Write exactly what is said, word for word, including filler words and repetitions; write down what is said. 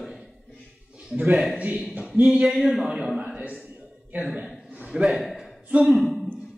对不对？你你演员老要嘛的是，听着没？对不对？Sum.